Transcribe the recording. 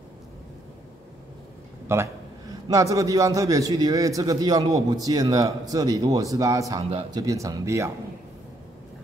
懂没？那这个地方特别去留意，这个地方如果不见了，这里如果是拉长的，就变成料。